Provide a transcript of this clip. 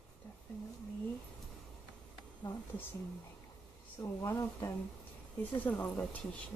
Definitely not the same length. So one of them, this is a longer t-shirt.